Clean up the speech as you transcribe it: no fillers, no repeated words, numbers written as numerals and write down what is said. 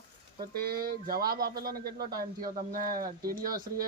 તો તે જવાબ આપેલો ને કેટલો ટાઈમ થયો તમને ટીડીઓ શ્રીએ?